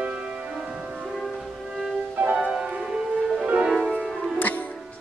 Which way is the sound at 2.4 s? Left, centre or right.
Centre.